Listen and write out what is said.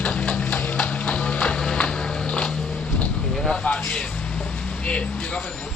โอเคครับ บาทนี่ ที่เราไปหมุน